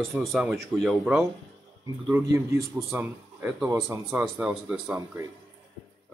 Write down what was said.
Самочку я убрал к другим дискусам. Этого самца оставил с этой самкой.